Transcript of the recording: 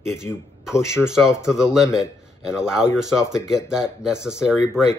If you push yourself to the limit and allow yourself to get that necessary break.